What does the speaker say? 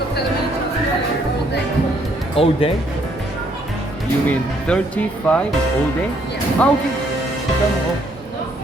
All day? You mean 35 is all day? Yeah. 아, 오케이. 일단.